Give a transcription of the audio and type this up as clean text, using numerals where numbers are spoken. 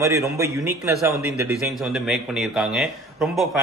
மாதிரி ரொம்ப யூனிக்னஸாக வந்து இந்த டிசைன்ஸ் வந்து மேக் பண்ணியிருக்காங்க. ரொம்ப.